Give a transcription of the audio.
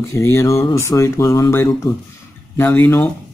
Here also it was 1 by root 2. Now we know.